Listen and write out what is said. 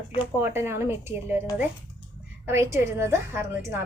Pure cotton ആണ് material വരുന്നത്. Rate വരുന്നത് 640.